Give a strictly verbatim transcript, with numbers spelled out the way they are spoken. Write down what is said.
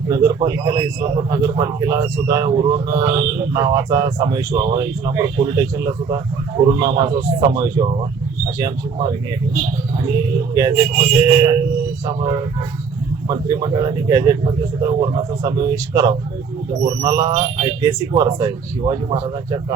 नगरपालिकेला, इस्लामपूर नगरपालिकेला सुद्धा उरण नावाचा समावेश व्हावा, इस्लामपूर पोलीस स्टेशनला सुद्धा उरण नावाचा समावेश व्हावा, अशी आमची मागणी आहे. आणि गॅझेटमध्ये सम मंत्रिमंडळाने गॅझेटमध्ये सुद्धा उरणाचा समावेश करावा. उरणाला ऐतिहासिक वारसा आहे शिवाजी महाराजांच्या.